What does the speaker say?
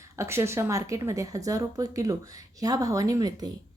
अक्षरशः मार्केटमध्ये 1000 रुपये किलो ह्या भावाने मिळते.